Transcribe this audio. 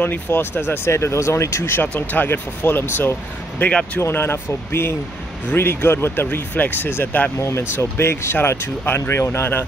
Only forced, as I said, there was only 2 shots on target for Fulham. So big up to Onana for being really good with the reflexes at that moment. So big shout out to Andre Onana.